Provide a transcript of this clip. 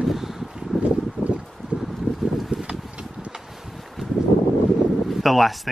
The last